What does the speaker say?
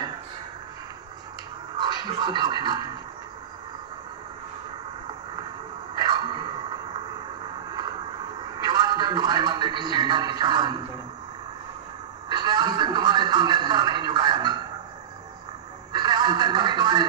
खुश तो होते होगे ना? देखो, जो आज तक तुम्हारे मंदिर की सीढ़ियां नहीं चढ़ा, जिसने आज तक तुम्हारे सामने सर नहीं झुकाया, जिसने आज तक कभी तुम्हारे।